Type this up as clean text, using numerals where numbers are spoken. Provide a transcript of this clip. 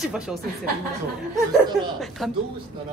芭蕉先生はみんな。そう。そしたらどうしたら。